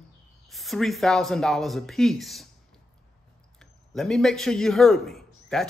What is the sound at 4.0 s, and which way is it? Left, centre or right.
Speech, centre.